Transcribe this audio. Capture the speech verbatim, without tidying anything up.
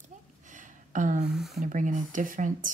Okay. Um, I'm gonna bring in a different